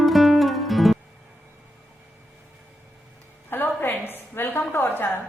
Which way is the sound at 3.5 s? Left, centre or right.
Left.